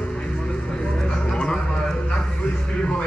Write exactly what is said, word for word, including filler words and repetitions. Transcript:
Corona.